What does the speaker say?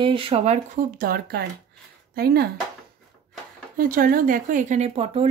সবার খুব দরকার, তাই না? চলো দেখো এখানে পটল।